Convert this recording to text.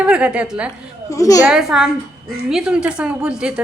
बरं का त्यातलं. ज्यावेळेस मी तुमच्या संग बोलते तर.